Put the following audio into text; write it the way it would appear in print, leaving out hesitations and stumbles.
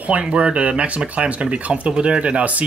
Point where the Maxima clam is going to be comfortable there, then I'll see.